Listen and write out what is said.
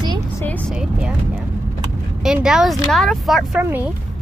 See, yeah. And that was not a fart from me.